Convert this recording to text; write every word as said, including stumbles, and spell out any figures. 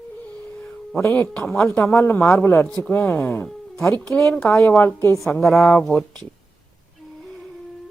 உடனே டமால் டமால்னு மார்பிள் அடிச்சுக்குவேன். தரிக்கிலேன் காய வாழ்க்கை சங்கரா போற்றி.